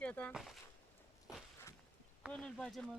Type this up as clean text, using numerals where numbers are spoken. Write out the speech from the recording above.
Gönül bacımız.